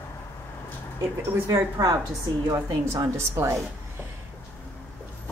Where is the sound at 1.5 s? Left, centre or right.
Right.